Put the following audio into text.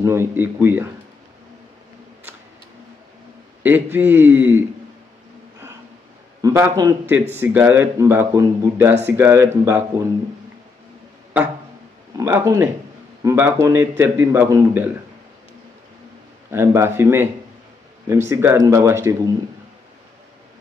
Nou ekwi a. Epi, m pa konn tèt sigarèt, m pa konn bouda sigarèt, m pa konn, ah, m pa konnen. M pa konnen tèt li, m pa konn bouda l. Ay, m pa fimen. Menm sigarèt m pa achte pou moun.